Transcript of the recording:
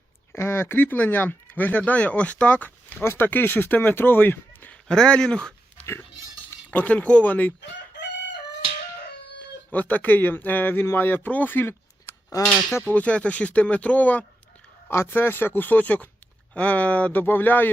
Кріплення виглядає ось так. Ось такий 6-метровий релінг оцинкований. Ось такий він має профіль. Це виходить 6-метрова, а це ще кусочок додаю.